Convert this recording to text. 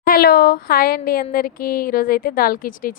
Hello hi అండి అందరికీ. ఈరోజైతే దాల్ కిచిడి.